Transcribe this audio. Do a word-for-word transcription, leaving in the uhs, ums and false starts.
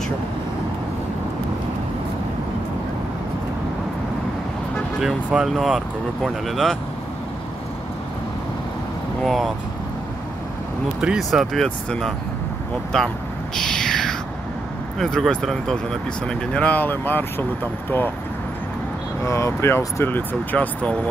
Триумфальную арку, вы поняли, да? Вот. Внутри, соответственно, вот там. Ну и с другой стороны тоже написано генералы, маршалы, там кто э, при Аустерлице участвовал.